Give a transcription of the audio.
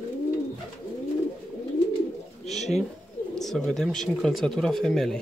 Și să vedem și încălțătura femelei.